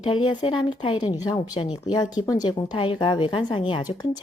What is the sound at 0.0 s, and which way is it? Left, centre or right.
A woman's voice, centre.